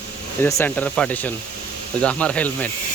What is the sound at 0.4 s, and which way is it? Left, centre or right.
Speech, centre.